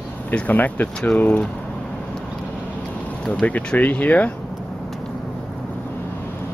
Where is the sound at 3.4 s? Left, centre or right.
Centre.